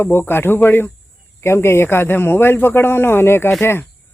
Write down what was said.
બહુ કાઠું પડ્યું, કેમ કે એક હાથે મોબાઈલ પકડવાનો અને એક હાથે.